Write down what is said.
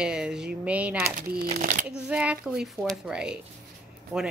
Is you may not be exactly forthright when it